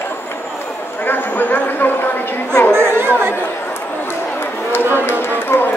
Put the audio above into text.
Ragazzi, potete anche salutare i genitori,